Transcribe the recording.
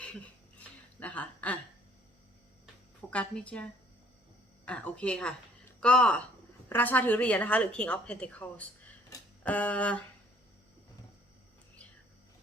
นะคะ อ่ะ โฟกัสไม่ใช่ อ่ะ โอเคค่ะ ก็ราชาถือเหรียญนะคะ หรือ King of Pentacles